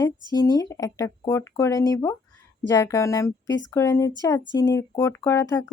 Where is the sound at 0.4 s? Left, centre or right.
Centre.